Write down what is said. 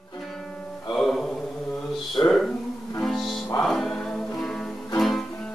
A certain smile.